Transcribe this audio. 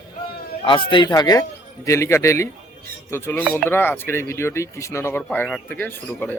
আসতেই থাকে ডেলিকা ডেলি। তো চলুন বন্ধুরা, আজকের এই ভিডিওটি কৃষ্ণনগর পায়ের হাট থেকে শুরু করা।